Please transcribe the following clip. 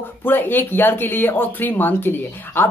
पूरा एक ईयर के लिए और 3 मंथ के लिए। आप।